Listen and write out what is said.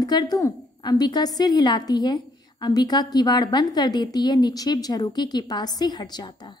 कर दूं? अंबिका सिर हिलाती है। अंबिका किवाड़ बंद कर देती है। निक्षेप झरोके के पास से हट जाता।